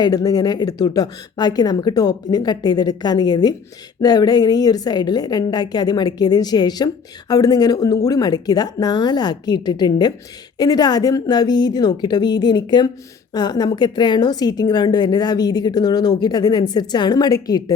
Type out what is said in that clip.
സൈഡിൽ നിന്ന് ഇങ്ങനെ എടുത്തു കേട്ടോ. ബാക്കി നമുക്ക് ടോപ്പിനും കട്ട് ചെയ്തെടുക്കാമെന്ന് കരുതി. ഇവിടെ ഇങ്ങനെ ഈ ഒരു സൈഡിൽ രണ്ടാക്കി ആദ്യം മടക്കിയതിന് ശേഷം അവിടെ നിന്ന് ഇങ്ങനെ ഒന്നും കൂടി മടക്കിയതാ നാലാക്കി ഇട്ടിട്ടുണ്ട്. എന്നിട്ട് ആദ്യം വീതി നോക്കിട്ടോ. വീതി എനിക്ക് നമുക്ക് എത്രയാണോ സീറ്റിംഗ് റൗണ്ട് വരുന്നത് ആ വീതി കിട്ടുന്നുണ്ടോ നോക്കിയിട്ട് അതിനനുസരിച്ചാണ് മടക്കിയിട്ടത്.